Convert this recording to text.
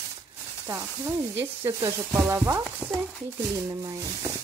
Так, ну и здесь все тоже половаксы и глины мои.